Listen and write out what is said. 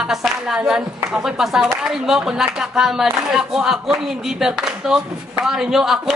Kasalanan. Ako'y pasawarin mo kung nagkakamali ako. Ako'y hindi perpekto. Tawarin niyo ako.